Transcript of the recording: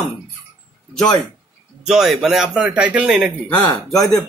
জয়। জয় মানে আপনার টাইটেল নেই নাকি? হ্যাঁ, জয়দেব।